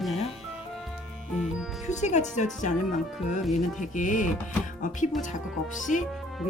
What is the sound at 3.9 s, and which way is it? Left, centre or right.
Speech, left.